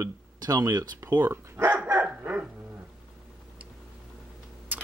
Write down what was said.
Would tell me it's pork.